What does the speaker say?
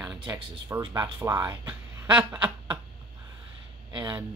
Down in Texas. Fur's about to fly. And